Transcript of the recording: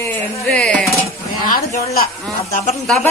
అంటే. ఆడ చూడలా. దబర్లు.